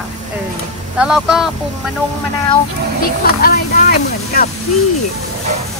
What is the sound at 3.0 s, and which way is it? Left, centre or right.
Speech, left.